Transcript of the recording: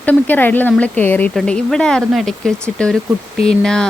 ഒട്ടുമിക്ക റൈഡിൽ നമ്മൾ കയറിയിട്ടുണ്ട്. ഇവിടെ ആയിരുന്നു ഇടയ്ക്ക് വെച്ചിട്ട് ഒരു കുട്ടീനെ